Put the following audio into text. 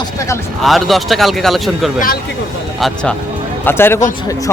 আর 10টা কালকে কালেকশন করবেন। আচ্ছা আচ্ছা, এরকম।